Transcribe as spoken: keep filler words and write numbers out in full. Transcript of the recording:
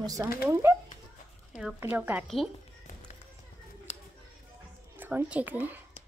¿A dónde? Yo creo que aquí. Son chicle.